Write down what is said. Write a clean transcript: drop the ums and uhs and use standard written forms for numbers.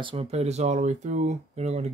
So I'm gonna play this all the way through. Then we're gonna